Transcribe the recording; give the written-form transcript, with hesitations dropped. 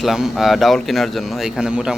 আসলাম ডাউল কেনার জন্য। এখানে মোটামুটি।